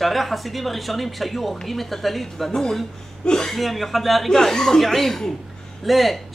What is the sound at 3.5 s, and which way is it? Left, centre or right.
A woman's voice, centre.